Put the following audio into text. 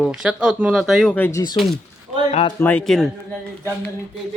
Shout out muna tayo kay Jason at Michael.